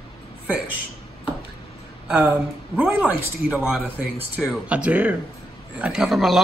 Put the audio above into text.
Fish. Roy likes to eat a lot of things too. I do. I come from a